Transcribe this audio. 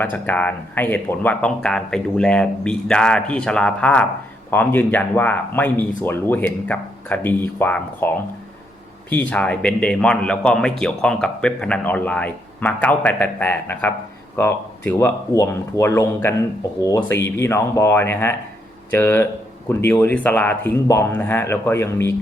ราชการให้เหตุผลว่าต้องการไปดูแลบิดาที่ชราภาพ พร้อมยืนยันว่าไม่มีส่วนรู้เห็นกับคดีความของ พี่ชายเบนเดมอน แล้วก็ไม่เกี่ยวข้องกับเว็บพนันออนไลน์มาเก๊า888 นะครับ ก็ถือว่าอ่วมทัวร์ลงกัน โอ้โหสี่พี่น้องบอยเนี่ยฮะ เจอคุณดิวอริสราทิ้งบอมนะฮะ แล้วก็ยังมี